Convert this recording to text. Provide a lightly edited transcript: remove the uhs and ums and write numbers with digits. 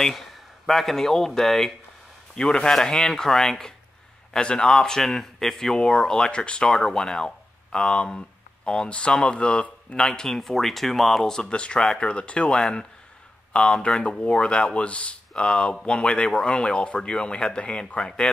Back in the old day, you would have had a hand crank as an option if your electric starter went out. On some of the 1942 models of this tractor, the 2N, during the war, that was one way they were only offered. You only had the hand crank. They had